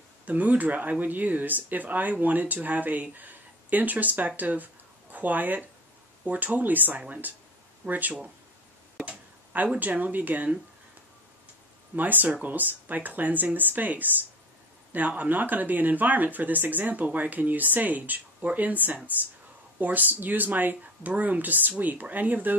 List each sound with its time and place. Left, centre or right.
0.2 s speech: right
9.0 s a sound: right
9.8 s speech: right
11.9 s speech: right